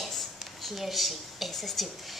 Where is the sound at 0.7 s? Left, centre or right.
Centre.